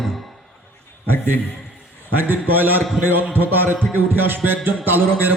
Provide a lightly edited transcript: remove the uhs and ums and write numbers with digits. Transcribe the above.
একদিন একদিন কয়লার খনির অন্ধকার থেকে উঠে আসবে একজন কালো রঙের।